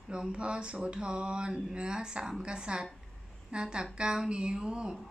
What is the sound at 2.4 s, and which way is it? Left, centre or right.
Speech, centre.